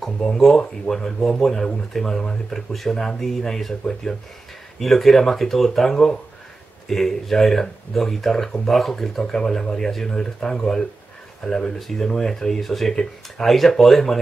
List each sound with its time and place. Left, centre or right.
0.2 s speech: centre
4.7 s speech: centre